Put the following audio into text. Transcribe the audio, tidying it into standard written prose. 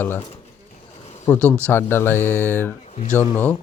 প্রথম ছাদ ঢালাইয়ের জন্য।